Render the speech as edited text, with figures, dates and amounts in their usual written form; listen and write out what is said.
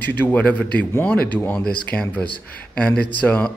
To do whatever they want to do on this canvas. And it's